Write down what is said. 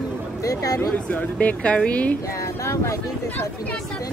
Bakery. Bakery. Yeah, now my business has been extended.